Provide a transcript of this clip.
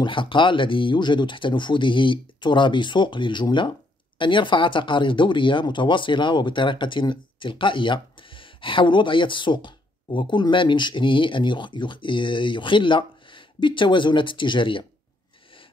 الملحقة الذي يوجد تحت نفوذه ترابي سوق للجملة أن يرفع تقارير دورية متواصلة وبطريقة تلقائية حول وضعية السوق وكل ما من شأنه أن يخل بالتوازنات التجارية.